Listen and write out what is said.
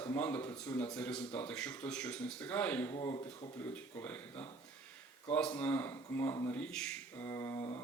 Команда працює на цей результат. Якщо хтось щось не встигає, його підхоплюють колеги. Да? Класна командна річ.